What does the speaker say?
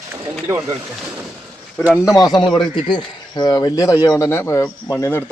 എൻഡിൽ കൊണ്ടെടുക്കുക. ഒരു 2 മാസം നമ്മൾ ഇവിടെ എത്തിയിട്ട് വലിയ തയ്യ കൊണ്ട് തന്നെ മണ്ണിൽ നിന്ന്.